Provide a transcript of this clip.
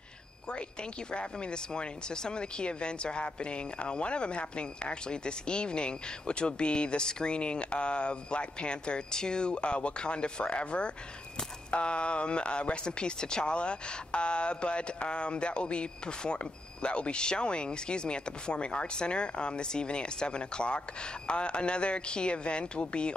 Great. Thank you for having me this morning. So some of the key events are happening. One of them happening actually this evening, which will be the screening of Black Panther 2, Wakanda Forever. Rest in peace, T'Challa. But that will be showing, excuse me, at the Performing Arts Center this evening at 7 o'clock. Another key event will be